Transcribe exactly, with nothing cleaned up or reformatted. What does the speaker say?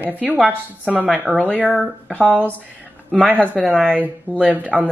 If you watched some of my earlier hauls, my husband and I lived on the